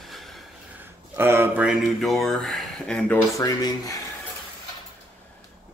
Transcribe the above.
Brand new door and door framing.